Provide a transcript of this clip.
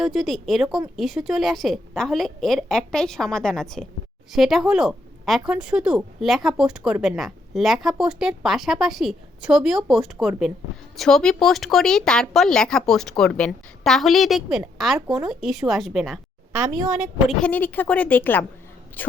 যদি এরকম ইস্যু চলে আসে তাহলে এর একটাই সমাধান আছে, সেটা হলো এখন শুধু লেখা পোস্ট করবেন না, লেখা পোস্টের পাশাপাশি ছবিও পোস্ট করবেন। ছবি পোস্ট করেই তারপর লেখা পোস্ট করবেন, তাহলেই দেখবেন আর কোনো ইস্যু আসবে না। আমিও অনেক পরীক্ষা নিরীক্ষা করে দেখলাম।